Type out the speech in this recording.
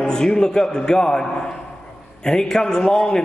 You look up to God, and He comes along and